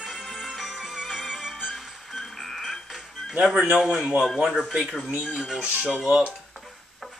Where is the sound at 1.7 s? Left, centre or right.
Centre.